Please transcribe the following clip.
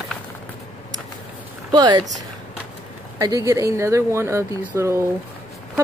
But I did get another one of these little